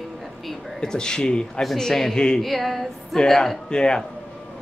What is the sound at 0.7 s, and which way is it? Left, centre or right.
Speech, centre.